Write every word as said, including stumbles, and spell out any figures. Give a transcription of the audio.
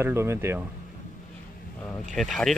를 놓으면 돼요. 어, 개 다리.